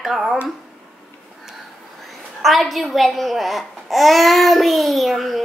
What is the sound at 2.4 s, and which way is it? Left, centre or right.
Speech, centre.